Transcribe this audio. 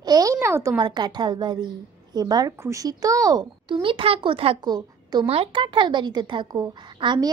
এই নাও তোমার কাঁঠাল বাড়ি, এবার খুশি তো? তুমি থাকো থাকো, তোমার কাঁঠাল বাড়িতে থাকো, আমি।